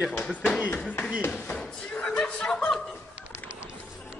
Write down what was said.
Быстрее, быстрее. Тихо, ты чё?